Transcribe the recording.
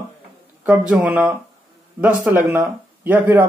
कब्ज होना, दस्त लगना या फिर।